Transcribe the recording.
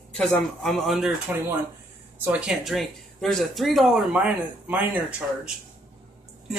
Because I'm under 21, so I can't drink. There's a $3 minor charge.